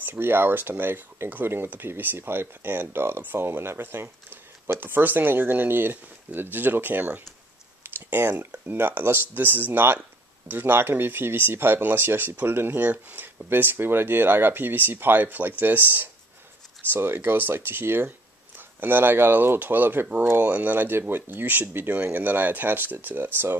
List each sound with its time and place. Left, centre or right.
0.0 s speech: right
7.8 s a sound: right
8.5 s speech: right